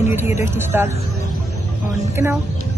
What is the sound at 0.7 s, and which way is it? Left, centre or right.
Speech, centre.